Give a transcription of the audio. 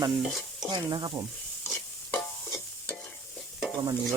มันแห้งนะครับผม ว่ามันมีร